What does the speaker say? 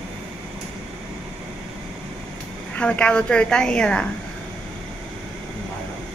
係咪校到最低㗎啦？唔係咯。